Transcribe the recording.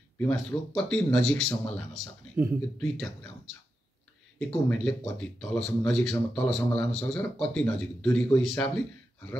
विमानस्थलको कति नजिकसम्म लान सक्ने, यो दुईटा कुरा हुन्छ। इक्विपमेन्टले कति तलसम्म नजिकसम्म तलसम्म लान सक्छ र कति नजिक दूरीको हिसाबले र।